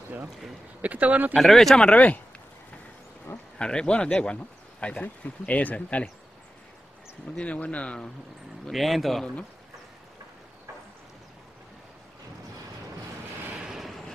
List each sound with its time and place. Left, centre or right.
0.8 s speech: centre
1.3 s speech: centre
3.5 s speech: centre
7.3 s speech: centre
8.6 s speech: centre
13.7 s vehicle: centre